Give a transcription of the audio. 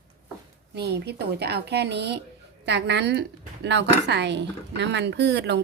นี่พี่ตู่จะเอาแค่นี้ จากนั้นเราก็ใส่น้ำมันพืชลง